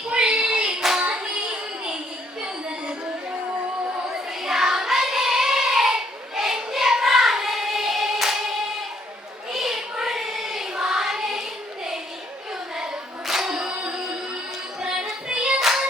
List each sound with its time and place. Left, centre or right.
0.1 s child singing: right
0.8 s music: centre
4.4 s child singing: centre
9.5 s a sound: centre
10.0 s choir: centre
12.7 s singing: centre
14.8 s music: centre